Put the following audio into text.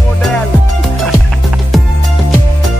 Model.